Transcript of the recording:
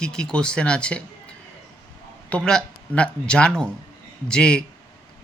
কি কি কোশ্চেন আছে? তোমরা না জানো যে।